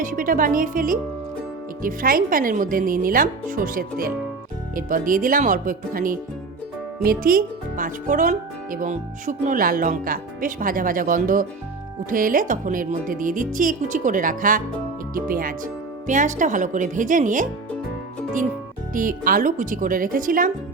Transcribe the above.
রেসিপিটা বানিয়ে ফেলি। একটি ফ্রাইং প্যানের মধ্যে নিয়ে নিলাম সর্ষের তেল। এরপর দিয়ে দিলাম অল্প একটুখানি মেথি, পাঁচফোড়ন এবং শুকনো লাল লঙ্কা। বেশ ভাজা ভাজা গন্ধ উঠে এলে তখন এর মধ্যে দিয়ে দিচ্ছি কুচি করে রাখা একটি পেঁয়াজ। পেঁয়াজটা ভালো করে ভেজে নিয়ে 3টি আলু কুচি করে রেখেছিলাম।